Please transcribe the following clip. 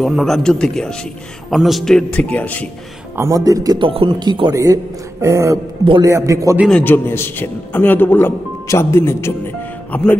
অন্য রাজ্য থেকে আসি, অন্য স্টেট থেকে আসি, আমাদেরকে তখন কি করে বলে আপনি কদিনের জন্য এসছেন? আমি হয়তো বললাম 4 দিনের জন্যে। আপনার